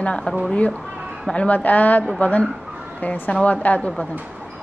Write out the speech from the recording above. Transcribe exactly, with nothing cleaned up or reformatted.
Inaan aruuriyo macluumaad aada u badan, sanawaad aada u badan.